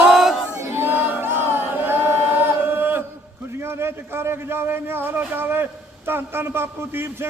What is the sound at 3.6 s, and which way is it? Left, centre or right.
A man's voice, right.